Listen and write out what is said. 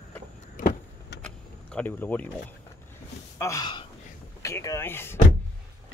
காடி உள்ள ஓடிடுவோம். Okay guys.